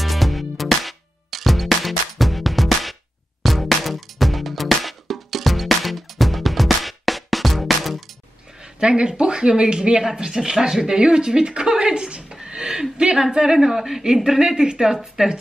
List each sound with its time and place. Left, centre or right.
0.0 s music: centre
8.7 s a woman's voice: right
10.0 s speech: centre
12.4 s a sound: right
12.9 s a woman's voice: right
13.7 s speech: centre